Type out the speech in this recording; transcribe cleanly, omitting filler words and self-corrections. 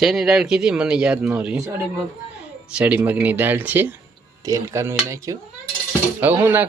શેની દાળ કીધી, મને યાદ ન રહ્યું. સડી મગની દાળ છે. તેલ કાનવી નાખ્યું. હવે હું નાખ.